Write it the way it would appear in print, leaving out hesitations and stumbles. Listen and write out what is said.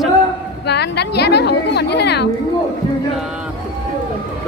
Và anh đánh giá đối thủ của mình như thế nào?